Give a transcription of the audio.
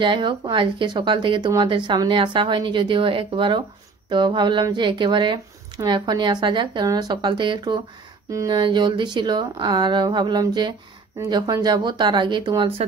যাই হোক, আজকে সকাল থেকে তোমাদের সামনে আসা হয়নি যদিও একবারও, তো ভাবলাম যে একেবারে এখনই আসা যাক, কেননা সকাল থেকে একটু জলদি ছিল। আর ভাবলাম যে যখন যাব তার আগে তোমাদের সাথে।